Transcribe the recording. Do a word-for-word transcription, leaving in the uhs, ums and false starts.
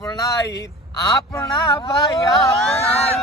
આપણાઈ આપણા ભાઈ આપણા.